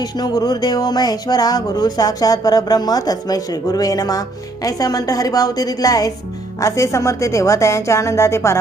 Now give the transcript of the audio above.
विष्णू गुरुर्देव महेश्वरा, गुरु साक्षात परब्रह्म तस्मै श्री गुरुवे नमः. ऐसा मंत्र हरिभाव तिरीतला असे समर्थे तेव्हा तयांच्या आनंदाते पारा.